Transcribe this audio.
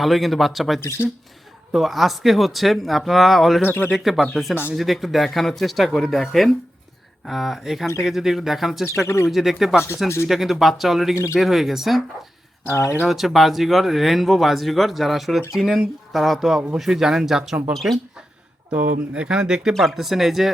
ভালোই কিন্তু বাচ্চা পাইতেছি। তো আজকে হচ্ছে আপনারা অলরেডি হয়তো দেখতে পারতেছেন, আমি যদি একটু দেখানোর চেষ্টা করি, দেখেন এখান থেকে যদি একটু দেখানোর চেষ্টা করি, ওই যে দেখতে পারতেছেন দুইটা কিন্তু বাচ্চা অলরেডি কিন্তু বের হয়ে গেছে। এরা হচ্ছে বাজিগর, রেনবো বাজিগর। যারা আসলে চিনেন তারা হয়তো অবশ্যই জানেন জাত সম্পর্কে। তো এখানে দেখতে পারতেছেন এই যে।